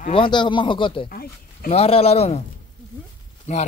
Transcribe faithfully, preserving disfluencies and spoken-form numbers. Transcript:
¿Y vos antes más jocote? ¿Me vas a regalar uno? Uh-huh. ¿Me vas a